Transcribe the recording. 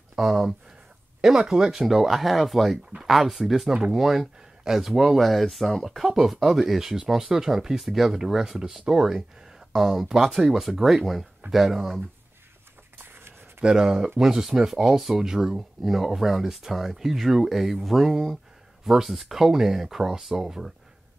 In my collection, though, I have, like, obviously this number one, as well as a couple of other issues, but I'm still trying to piece together the rest of the story. But I'll tell you what's a great one that Windsor Smith also drew, you know, around this time. He drew a Rune versus Conan crossover.